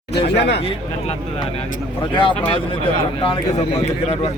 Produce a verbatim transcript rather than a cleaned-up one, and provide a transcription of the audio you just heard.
దేశానికి ప్రజా ప్రాతినిధ్య చట్టానికి సంబంధించినటువంటి.